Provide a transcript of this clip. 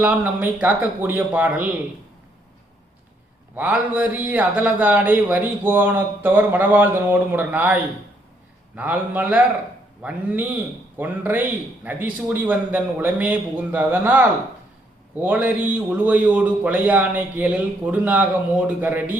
நம்மை காக்கக்கூடிய பாடல். வாழ்வரி அதலதாடை வரி கோணத்தவர் மடவாழ்தனோடு முடனாய் நாள்மலர் வன்னி கொன்றை நதிசூடி வந்தன் உளமே புகுந்ததனால் கோளரி உழுவையோடு கொலையானை கேளில் கொடுநாகமோடு கரடி.